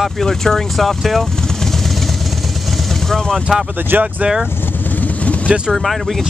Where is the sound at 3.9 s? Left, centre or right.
Right.